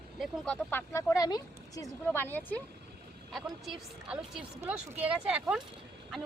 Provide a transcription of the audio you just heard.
দেখুন কত পাতলা করে আমি চিপসগুলো বানিয়েছি। এখন আলুর চিপসগুলো শুকিয়ে গেছে। এখন আমি